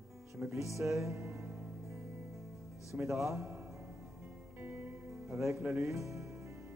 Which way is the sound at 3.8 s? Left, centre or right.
Right.